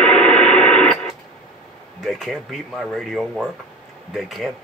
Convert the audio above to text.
They can't beat my radio work. They can't.